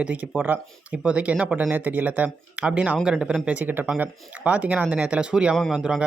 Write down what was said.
தூக்கி போடுறா. இப்போதைக்கு என்ன பண்ணுறேனே தெரியல அப்படின்னு அவங்க ரெண்டு பேரும் பேசிக்கிட்டு இருப்பாங்க. பார்த்தீங்கன்னா அந்த நேரத்தில் சூர்யாவும் அங்கே வந்துருவாங்க.